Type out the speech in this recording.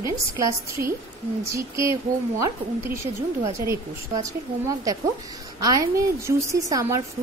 Students, class 3 GK homework 29শে June 2021। তো আজকের homework দেখো, I am a juicy summer fruit.